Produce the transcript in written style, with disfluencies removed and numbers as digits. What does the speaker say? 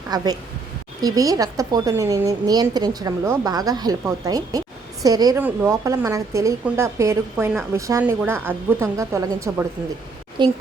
అవే. ఇవి రక్తపోటుని నియంత్రించడంలో బాగా హెల్ప్ అవుతాయి. శరీరం లోపల మనకు తెలియకుండా పేరుకుపోయిన విషాన్ని కూడా అద్భుతంగా తొలగించబడుతుంది. ఇంకా.